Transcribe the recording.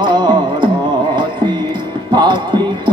ରସି ପାଖି।